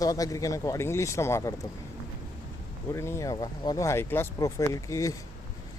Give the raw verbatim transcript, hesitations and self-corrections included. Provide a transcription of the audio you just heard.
దగ్గరికి వెనక వాడు ఇంగ్లీష్లో మాట్లాడుతాడు. ఊరి నీ అవ్వ, వాడు హై క్లాస్ ప్రొఫైల్కి.